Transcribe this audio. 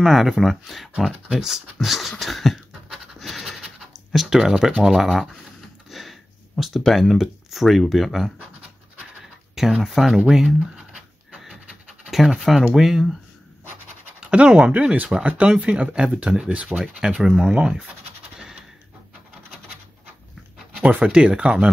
Mad, haven't I? Right, let's do it a bit more like that. What's the betting? Number 3 will be up there. Can I find a win? Can I find a win? I don't know why I'm doing it this way. I don't think I've ever done it this way ever in my life. Or if I did, I can't remember.